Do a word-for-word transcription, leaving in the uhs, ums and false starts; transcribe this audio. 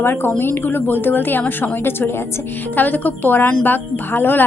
সবার কমেন্টগুলো বলতে বলতেই আমার সময়টা চলে যাচ্ছে। তারপরে দেখো পরাণ বাগ ভালো।